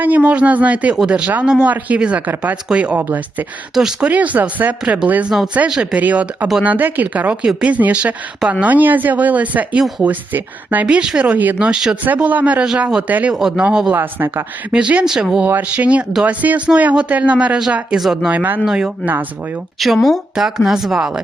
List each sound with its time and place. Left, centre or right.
0.0 s speech: centre
3.8 s speech: centre
4.1 s speech: centre
11.7 s speech: centre
12.0 s speech: right
13.9 s speech: right
14.7 s speech: centre
15.4 s speech: centre
17.9 s speech: centre
18.3 s speech: right
18.6 s speech: centre